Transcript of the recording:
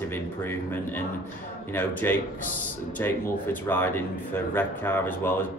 Improvement, and you know, Jake Mulford's riding for Redcar as well has